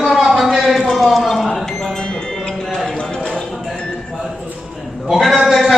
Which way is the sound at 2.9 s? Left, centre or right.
Left.